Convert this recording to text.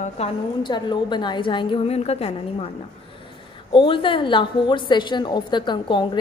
कानून चाहे लॉ बनाए जाएंगे, हमें उनका कहना नहीं मानना। All the Lahore session of the Congress।